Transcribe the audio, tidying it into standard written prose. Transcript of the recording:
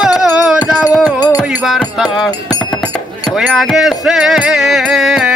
যাও ওই বার্তা হইয়া গেছে।